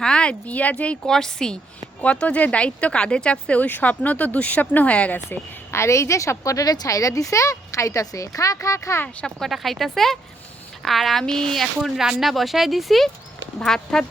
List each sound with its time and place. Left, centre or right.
0.0 s a woman's voice: centre
5.7 s speech: left
9.2 s speech: centre